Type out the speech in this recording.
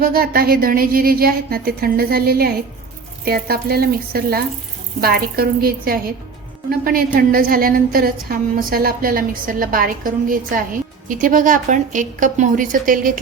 बघा, आता हे धणे जिरे जे आहेत ना ते थंड झालेले आहेत. ते आता आपल्याला मिक्सरला बारीक करून घ्यायचे आहेत. पूर्णपणे थंड झाल्यानंतरच हा मसाला आपल्याला मिक्सरला बारीक करून घ्यायचा आहे. इथे बघा, आपण 1 कप मोहरीचं तेल घेतलं.